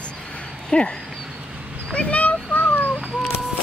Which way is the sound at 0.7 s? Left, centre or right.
Left.